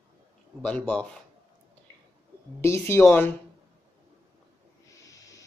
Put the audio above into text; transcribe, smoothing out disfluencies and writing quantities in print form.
Bulb off. DC on.